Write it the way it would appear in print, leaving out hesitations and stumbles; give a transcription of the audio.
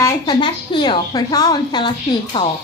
Essa daqui, ó, foi já onde que ela fica, ó.